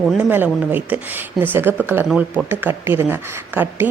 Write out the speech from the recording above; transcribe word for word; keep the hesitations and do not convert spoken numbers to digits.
ஒன்று மேலே ஒன்று வைத்து இந்த சிகப்பு கலர் நூல் போட்டு கட்டிடுங்க. கட்டி.